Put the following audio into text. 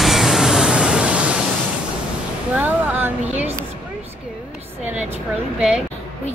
Well, here's the spruce goose, and it's really big. We